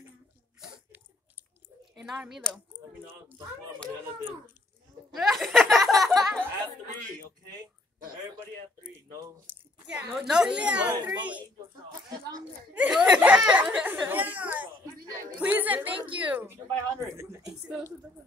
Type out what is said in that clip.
And not me though. Let me know. Don't I have three, okay? Everybody have three. No. Yeah. No. No. Three. Yeah. Please and thank you. 500.